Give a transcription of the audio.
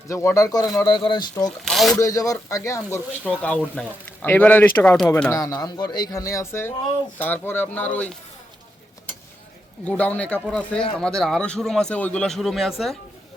যে অর্ডার করেন, অর্ডার করেন, স্টক আউট হয়ে যাওয়ার আগে আমগর স্টক আউট নাই। এবার আর স্টক আউট হবে না। না না, আমগর এইখানে আছে। তারপরে আপনার ওই গোডাউনে কাপড় আছে, আমাদের আরো শোরুম আছে, ওইগুলো শোরুমে আছে।